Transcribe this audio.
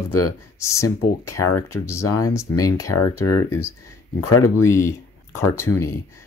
The simple character designs. The main character is incredibly cartoony.